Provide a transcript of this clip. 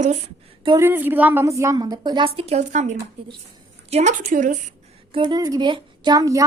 Gördüğünüz gibi lambamız yanmadı. Plastik yalıtkan bir maddedir. Cama tutuyoruz. Gördüğünüz gibi cam.